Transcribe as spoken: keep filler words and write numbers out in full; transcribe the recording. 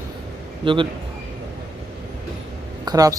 जो कि ख़राब।